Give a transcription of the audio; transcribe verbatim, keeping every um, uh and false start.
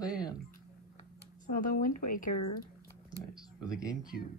Dan. Zelda Wind Waker. Nice. For the GameCube.